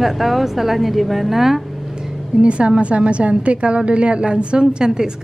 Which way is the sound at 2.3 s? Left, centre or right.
Right.